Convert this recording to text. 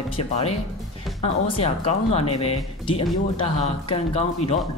ဖြစ်ပါတယ်။အံ့ဩစရာကောင်းစွာနဲ့ပဲဒီအမျိုးသားဟာကံကောင်းပြီးတော့